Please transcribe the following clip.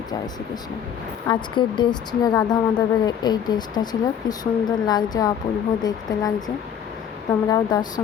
জয় শ্রীকৃষ্ণ। আজকের ড্রেস ছিল রাধা মাধবের, এই ড্রেসটা ছিল, কি সুন্দর লাগছে, অপূর্ব দেখতে লাগছে। তোমরাও দর্শন।